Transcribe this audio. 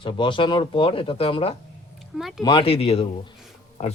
আচ্ছা, বসানোর পর এটাতে আমরা মাটি দিয়ে দেবো। আর